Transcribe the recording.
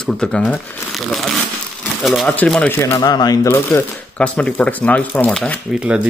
கொடுத்துருக்காங்க. அதில் ஒரு ஆச்சரியமான விஷயம் என்னென்னா, நான் இந்த அளவுக்கு காஸ்மெட்டிக் ப்ராடக்ட்ஸ் நான் யூஸ் பண்ண மாட்டேன். வீட்டில்.